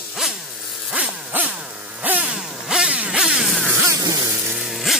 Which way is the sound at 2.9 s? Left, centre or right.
Centre.